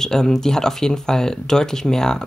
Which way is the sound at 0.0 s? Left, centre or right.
Centre.